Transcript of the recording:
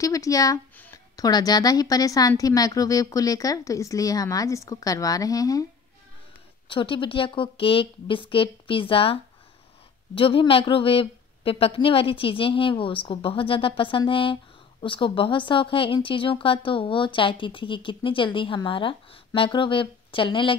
बिटिया थोड़ा ज़्यादा ही परेशान थी माइक्रोवेव को लेकर, तो इसलिए हम आज इसको करवा रहे हैं। छोटी बिटिया को cake, biscuit, pizza, जो भी माइक्रोवेव पे पकने वाली चीज़ें हैं वो उसको बहुत ज़्यादा पसंद है। उसको बहुत शौक़ है इन चीज़ों का, तो वो चाहती थी कि कितनी जल्दी हमारा माइक्रोवेव चलने लगे।